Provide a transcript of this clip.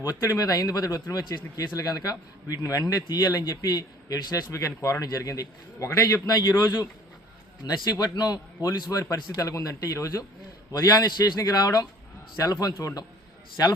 ఒత్తిడి మీద అయింది బదులు ఒత్తిడి మీద చేసిన కేసులు కనుక వీటిని వెంటనే తీయాలని చెప్పి అడిషనల్ ఎస్పీ గారిని కోరడం జరిగింది. ఒకటే చెప్తున్నా, ఈరోజు నర్సీపట్నం పోలీసు వారి పరిస్థితి ఎలాగుందంటే, ఈరోజు ఉదయాన్నే స్టేషన్కి రావడం, సెల్ ఫోన్ చూడడం, సెల్